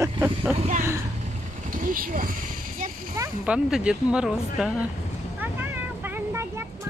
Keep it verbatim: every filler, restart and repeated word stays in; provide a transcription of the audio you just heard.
Ага. Еще. Банда Дед Мороз, да. Пока, банда Дед.